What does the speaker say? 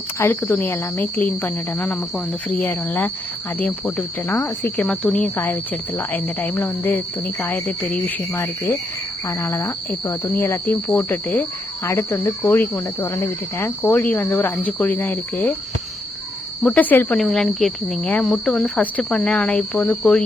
அழுக்கு துணி எல்லாமே க்ளீன் பண்ணிட்டோன்னா நமக்கும் வந்து ஃப்ரீயாகிடும்ல. அதையும் போட்டு விட்டோன்னா சீக்கிரமாக துணியும் காய வச்சு எடுத்துடலாம். இந்த டைமில் வந்து துணி காயறதே பெரிய விஷயமா இருக்குது. அதனால தான் இப்போ துணி எல்லாத்தையும் போட்டுட்டு அடுத்து வந்து கோழி கூண்டை திறந்து விட்டுட்டேன். கோழி வந்து ஒரு 5 கோழி தான் இருக்குது. முட்டை சேல் பண்ணுவீங்களான்னு கேட்டிருந்தீங்க. முட்டை வந்து ஃபஸ்ட்டு பண்ணேன். ஆனால் இப்போ வந்து கோழி